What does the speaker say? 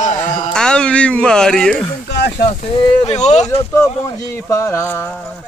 Ave Maria. Um cachaceiro, pois eu tô bom de parar.